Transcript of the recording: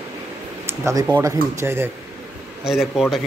দাদাই পরোটা খেয়ে নিচ্ছে, এই দেখ, এই দেখ পরোটা খেয়ে।